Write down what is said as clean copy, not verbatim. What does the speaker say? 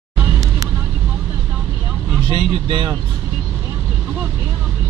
Engenho de Dentro.